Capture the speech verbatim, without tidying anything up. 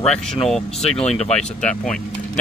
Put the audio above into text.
Directional signaling device at that point.